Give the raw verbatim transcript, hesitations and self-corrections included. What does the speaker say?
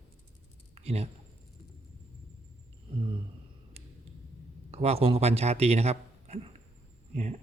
นี่นะ อืม เขาว่าคงกระพันชาตรีนะครับ เนี่ย